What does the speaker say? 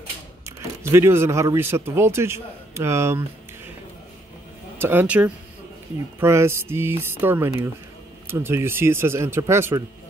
This video is on how to reset the voltage. To enter, you press the start menu until you see it says enter password.